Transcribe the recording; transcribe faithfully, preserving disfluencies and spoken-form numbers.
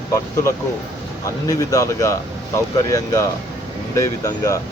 భక్తులకు అన్ని విధాలుగా సౌకర్యంగా ఉండే విధంగా.